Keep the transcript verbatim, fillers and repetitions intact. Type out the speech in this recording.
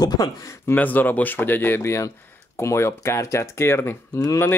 Mezdarabos vagy egyéb ilyen komolyabb kártyát kérni. Na.